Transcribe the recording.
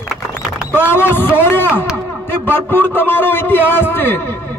તો આવો શૌર્ય તે ભરપૂર તમારો ઇતિહાસ છે.